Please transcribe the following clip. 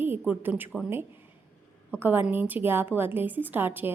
గుర్తుంచుకోండి. ఒక 1 inch gap వదిలేసి స్టార్ట్ చేయాలి.